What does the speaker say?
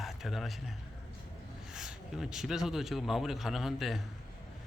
대단하시네. 이건 집에서도 지금 마무리 가능한데.